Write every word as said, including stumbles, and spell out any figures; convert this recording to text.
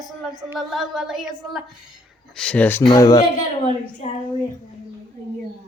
সাল্লাল্লাহু আলাইহি ওয়াসাল্লাম। শেষ নয়বার। এগারো বার হইছে, আর একবার।